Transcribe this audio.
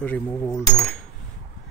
To remove all the